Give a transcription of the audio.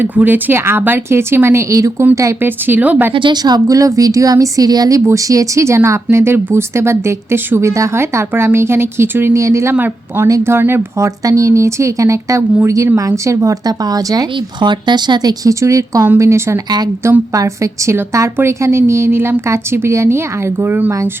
ঘুরেছি, আবার খেয়েছি, মানে এরকম টাইপের ছিল। দেখা যায় সবগুলো ভিডিও আমি সিরিয়ালি বসিয়েছি যেন আপনাদের বুঝতে বা দেখতে সুবিধা হয়। তারপর আমি এখানে খিচুড়ি নিয়ে নিলাম আর অনেক ধরনের ভর্তা নিয়ে নিয়েছি। এখানে একটা মুরগির মাংসের ভর্তা পাওয়া যায়, এই ভর্তার সাথে খিচুড়ির কম্বিনেশন একদম পারফেক্ট ছিল। তারপর এখানে নিয়ে নিলাম কাচ্চি বিরিয়ানি আর গরুর মাংস।